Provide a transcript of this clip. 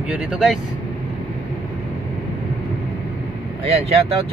View dito, guys. Ayan, shout out.